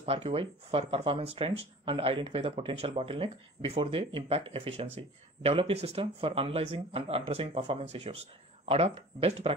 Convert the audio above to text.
SparkUI for performance trends and identify the potential bottleneck before they impact efficiency. Develop a system for analyzing and addressing performance issues. Adopt best practices.